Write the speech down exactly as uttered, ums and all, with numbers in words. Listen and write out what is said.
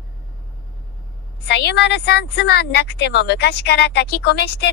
さゆまるさんつまんなくても昔から炊き込めして。